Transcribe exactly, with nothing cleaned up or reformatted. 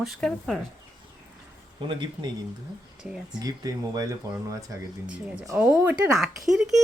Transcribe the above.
নমস্কার কর। কোনো গিফট নেই কিন্তু, হ্যাঁ? ঠিক আছে। গিফট এই মোবাইলে পড়ানো আছে, আগের দিন দিয়ে। ঠিক আছে। ও, এটা রাখির।